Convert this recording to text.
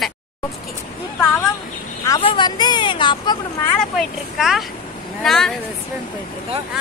Okay, இப்போ அவ வந்து எங்க அப்பா கூட மேலே போயிட்டு இருக்கா. நான் ரெஸ்டாரண்ட் போயிட்டு இருக்கா.